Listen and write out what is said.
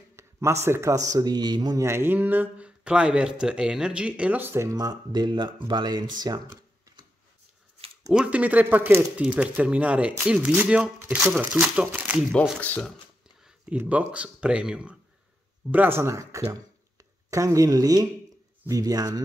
Masterclass di Muniain, Kluivert Energy e lo stemma del Valencia. Ultimi tre pacchetti per terminare il video e soprattutto il box. Il box premium. Brasanac, Kangin Lee, Vivian.